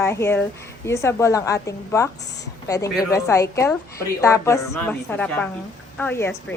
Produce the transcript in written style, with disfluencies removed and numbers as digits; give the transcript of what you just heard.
Dahil usable ang ating box, pwedeng i-recycle. Tapos, Pre-order, mami, sa masarap ang... Oh yes, pre.